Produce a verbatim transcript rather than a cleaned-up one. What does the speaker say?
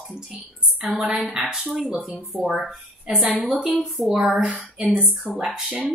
Contains. And what I'm actually looking for is I'm looking for in this collection.